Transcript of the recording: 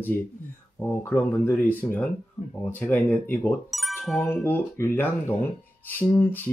그런 분들이 있으면 제가 있는 이곳 청원구 율량동 신지.